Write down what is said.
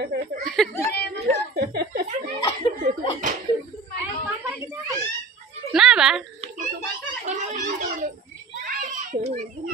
ନା ବା।